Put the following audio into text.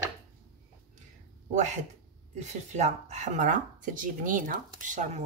واحد الفلفله حمراء تتجي بنينه بالشرموله.